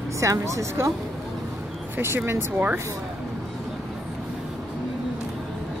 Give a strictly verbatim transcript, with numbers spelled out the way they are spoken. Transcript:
San Francisco, Fisherman's Wharf.